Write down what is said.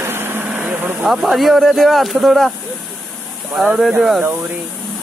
آ بھاجی، اورے دیو ہتھ تھوڑا، اورے دیو ہتھ۔